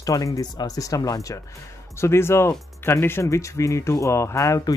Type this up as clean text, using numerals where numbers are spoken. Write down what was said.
Installing this system launcher. So this is a condition which we need to have to